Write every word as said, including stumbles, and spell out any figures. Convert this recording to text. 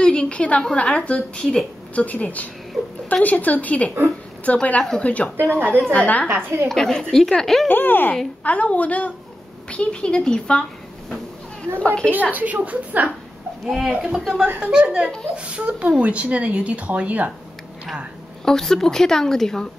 最近开档可能阿拉走天台，走天台去，等歇走天台，走拨伊拉看看叫。等辣外头走，大菜来高头。伊讲哎，阿拉下头偏偏个地方，不开个。穿小裤子啊！哎，搿么搿么等歇呢，书包回去了呢，有点讨厌个，啊。哦，书包开档个地方。